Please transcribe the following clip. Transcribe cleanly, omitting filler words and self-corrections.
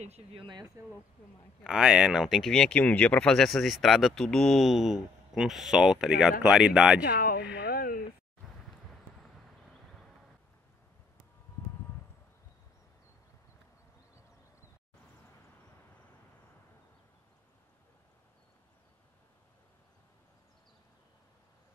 A gente viu, né? Ia ser louco filmar aqui. Ah, é, não. Tem que vir aqui um dia pra fazer essas estradas tudo com sol, tá ligado? Claridade. Calma, mano.